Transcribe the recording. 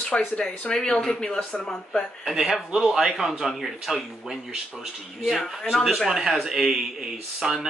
Twice a day, so maybe it'll take me less than a month. But and they have little icons on here to tell you when you're supposed to use it. So this one has a sun.